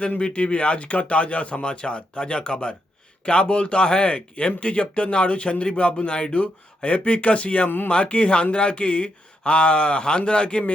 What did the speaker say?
NBTV आज का ताज़ा समाचार, ताज़ा खबर क्या बोलता है? ఏమిటి చెప్తున్నాడు చంద్రబాబు నాయుడు, ఏపీ కా సీఎం? మాకి ఆంధ్రాకి.